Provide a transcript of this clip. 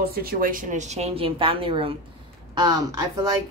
Situation is changing. Family room. I feel like